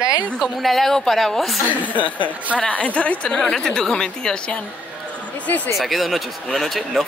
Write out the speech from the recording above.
Él como un halago para vos. Para, en todo esto no lograste tu cometido, Jean. ¿Qué es ese? Saqué dos noches. Una noche no.